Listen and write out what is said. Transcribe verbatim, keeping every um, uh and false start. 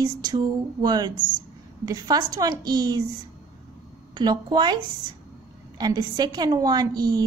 Two words. The first one is clockwise and the second one is.